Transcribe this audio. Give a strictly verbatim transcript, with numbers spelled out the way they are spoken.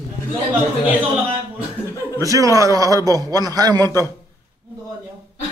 Lucy hoi bo one hai mon to.